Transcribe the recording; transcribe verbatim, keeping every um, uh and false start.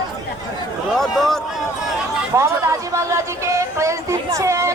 মোহাম্মদ আজিম আল রাজিকে crest দিচ্ছেন।